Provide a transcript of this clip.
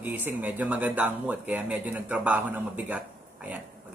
Gising, medyo maganda ang mood, kaya medyo nagtrabaho ng mabigat. Ayan.